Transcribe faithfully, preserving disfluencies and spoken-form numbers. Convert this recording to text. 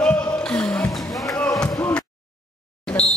Little.